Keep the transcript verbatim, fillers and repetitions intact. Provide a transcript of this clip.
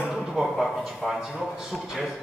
Tuturor participanților succes!